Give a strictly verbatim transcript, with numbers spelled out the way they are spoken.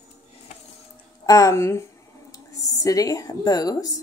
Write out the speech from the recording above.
Um, City Bows.